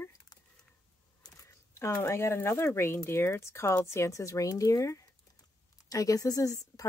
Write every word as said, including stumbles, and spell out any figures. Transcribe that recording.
Um, I got another reindeer. It's called Santa's Reindeer. I guess this is part